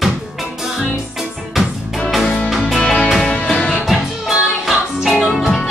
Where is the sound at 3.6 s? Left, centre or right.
Left.